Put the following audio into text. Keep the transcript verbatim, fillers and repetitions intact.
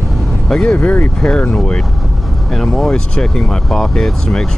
I get very paranoid, and I'm always checking my pockets to make sure.